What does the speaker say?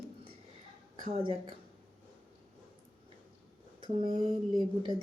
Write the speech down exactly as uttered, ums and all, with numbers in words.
খাওয়া যাক। প্রথমে লেবুটা।